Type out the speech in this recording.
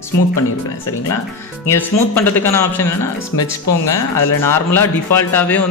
Smooth பண்ணியிருக்கிறேன். சரிங்களா? நீங்கள் ஸ்மூத் பண்ணுறதுக்கான ஆப்ஷன் என்னென்னா ஸ்மெச் போங்க. அதில் நார்மலாக டிஃபால்ட்டாகவே.